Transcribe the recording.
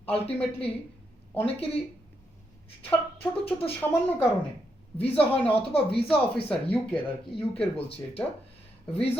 Ultimately অনেকেরই ছোট ছোট সামান্য কারণে ভিসা হয় না, অথবা ভিসা অফিসার ইউকের আর কি, ইউকের বলছি এটা, ভিসা।